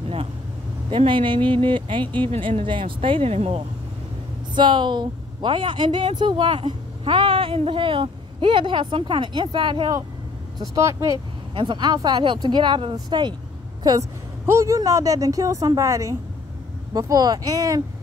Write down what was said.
No. That man ain't even in the damn state anymore. So, why y'all, and then too, why, how in the hell, he had to have some kind of inside help to start with and some outside help to get out of the state. Because who you know that done killed somebody before and